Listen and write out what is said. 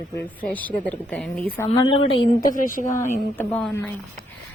ఫ్రెష్గా దొరుకుతాయండి. ఈ సమ్మర్లో కూడా ఇంత ఫ్రెష్గా ఇంత బాగున్నాయి.